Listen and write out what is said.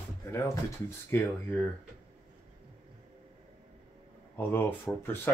an altitude scale here. Although for precise